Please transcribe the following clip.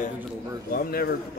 Digital version. Well, I'm never.